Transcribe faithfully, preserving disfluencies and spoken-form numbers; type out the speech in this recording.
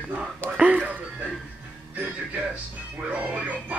Not like the other things. Did you guess with all your might?